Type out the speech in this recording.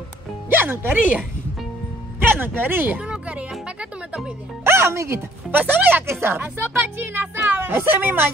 Ya no quería. Ya no quería. Tú no querías. ¿Para qué tú me estás pidiendo? Ah, amiguita, pues sabe ya que sabe. A sopa china sabe. Ese misma.